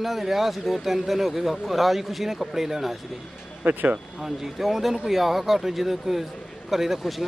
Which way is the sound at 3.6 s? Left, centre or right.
Right.